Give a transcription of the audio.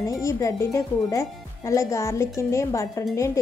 ഈ ബ്രെഡിന്റെ കൂടെ നല്ല ഗാർലിക്കിന്റെയും ബട്ടറിന്റെയും.